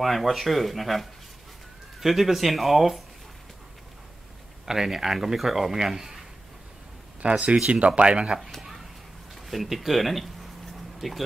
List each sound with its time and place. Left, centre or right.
0.0 s speech: centre
4.6 s speech: centre
7.2 s speech: right
8.4 s a sound: centre
9.3 s speech: centre